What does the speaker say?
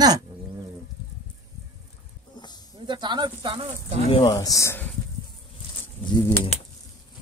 না? তুমি তো টানো, একটু টানো। জিবে মাছ, জিবে।